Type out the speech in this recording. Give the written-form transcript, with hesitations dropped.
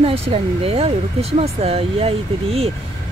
할 시간인데요. 이렇게 심었어요. 이 아이들이.